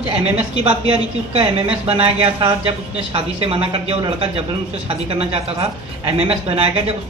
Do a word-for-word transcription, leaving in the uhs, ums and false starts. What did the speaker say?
M M S की बात भी आ रही कि उसका M M S बनाया गया था, जब उसने शादी से मना कर दिया, वो लड़का जबरन उससे शादी करना चाहता था, M M S बनाया गया, जब।